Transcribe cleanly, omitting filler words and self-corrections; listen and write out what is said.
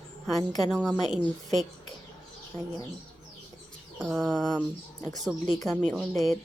Haan kano nga ma-infect. Ayan. Nagsubli kami ulit.